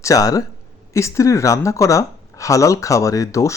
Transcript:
4, স্ত্রীর রান্না করা হালাল খাবারের দোষ।